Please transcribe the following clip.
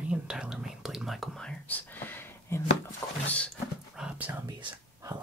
And Tyler Mane played Michael Myers. And of course, Rob Zombie's.